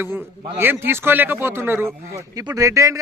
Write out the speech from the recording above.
ఏం తీసుకోలేకపోతున్నారు. ఇప్పుడు red hand.